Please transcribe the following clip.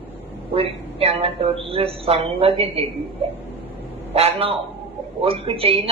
ഒരിക്കലും അങ്ങനത്തെ ഒരു സംഗതി ചെയ്തില്ല. കാരണം ഓർക്ക് ചെയ്യുന്ന.